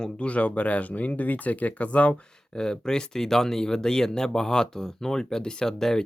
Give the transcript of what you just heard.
Дуже обережно. І дивіться, як я казав, пристрій даний видає небагато, 0,59.